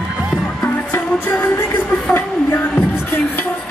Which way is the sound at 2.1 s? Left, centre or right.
Left.